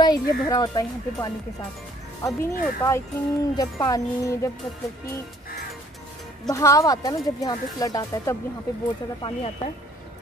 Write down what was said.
Area भरा होता है यहाँ पे पानी के साथ। अभी नहीं होता I think, जब मतलब कि बहाव आता है ना, जब यहाँ पे फ्लड आता है तब यहाँ पे बहुत ज़्यादा पानी आता है।